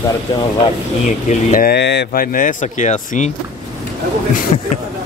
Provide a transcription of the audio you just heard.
O cara tem uma vaquinha que ele... É, vai nessa que é assim.